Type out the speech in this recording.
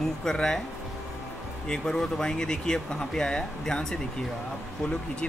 Move कर रहा है। एक बार और दबाएंगे, देखिए अब कहाँ पे आया। ध्यान से देखिएगा, आप फॉलो कीजिए।